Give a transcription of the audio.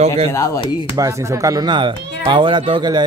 Ha quedado ahí. Va, sin socarlo nada. Ahora tóquele.